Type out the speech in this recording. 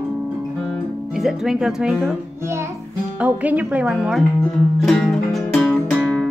Is it Twinkle Twinkle? Yes. Oh, can you play one more?